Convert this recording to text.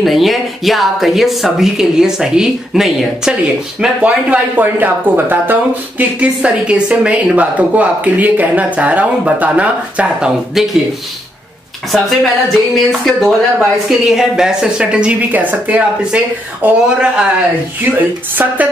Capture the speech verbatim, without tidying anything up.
नहीं है, या आप कहिए सभी के लिए सही नहीं है। चलिए मैं point by point आपको बताता हूं कि किस तरीके से मैं इन बातों को आपके लिए कहना चाह रहा हूं, बताना चाहता हूं। देखिए, सबसे पहला जेईई मेंस के दो हज़ार बाईस के लिए है, बेस्ट स्ट्रेटेजी भी कह सकते हैं आप इसे। और सत्य।